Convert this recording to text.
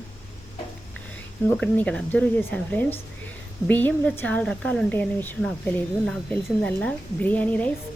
ఇంకొకటి నేను ఇక్కడ అబ్జర్వ్ చేశాను ఫ్రెండ్స్, బియ్యంలో చాలా రకాలు ఉంటాయనే విషయం నాకు తెలియదు. నాకు తెలిసిందల్లా బిర్యానీ రైస్.